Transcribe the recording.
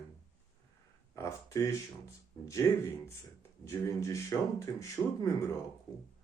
A w 1997 roku.